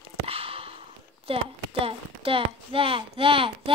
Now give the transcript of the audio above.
There, there, there, there, there, there.